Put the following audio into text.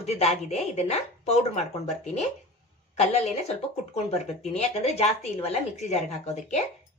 ಹುರಿದಿದ್ದಾಗಿದೆ. ಇದನ್ನ ಪೌಡರ್ ಮಾಡ್ಕೊಂಡು ಬರ್ತೀನಿ. ಕಲ್ಲಲ್ಲೇನೆ ಸ್ವಲ್ಪ ಕುಟ್ಕೊಂಡು ಬರ್ತೀನಿ, ಯಾಕಂದ್ರೆ ಜಾಸ್ತಿ ಇಲ್ವಲ್ಲ ಮಿಕ್ಸಿ ಜಾರ್ಗೆ ಹಾಕೋದಕ್ಕೆ.